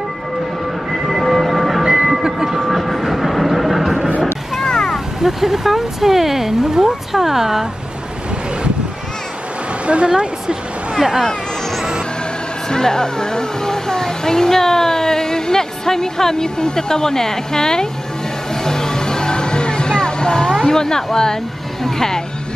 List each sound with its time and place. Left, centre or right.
0.9 s train: centre
4.6 s a sound: centre
4.9 s speech: centre
9.8 s speech: right
12.6 s vehicle: left
16.5 s speech: left
18.5 s music: centre
20.6 s speech: centre